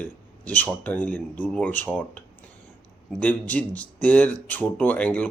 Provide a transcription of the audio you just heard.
যে শটটা নিলেন, দুর্বল শট। দেবজিতের ছোট অ্যাঙ্গেল।